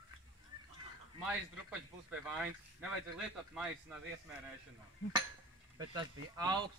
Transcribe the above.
Maizes drupačas būs pie vainas. Nevajadzēja lietot maizes nadu iesmērēšanai. Bet tas bija augsts.